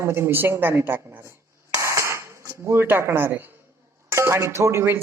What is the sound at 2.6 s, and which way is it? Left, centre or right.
Speech, right.